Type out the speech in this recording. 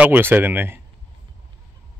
따고였어야 됐네.